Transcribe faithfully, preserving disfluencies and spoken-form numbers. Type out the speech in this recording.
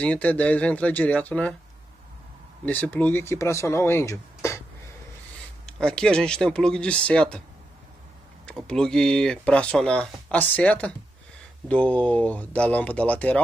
T dez vai entrar direto na, nesse plug aqui para acionar o Angel. Aqui a gente tem o plug de seta. O plug para acionar a seta do, da lâmpada lateral.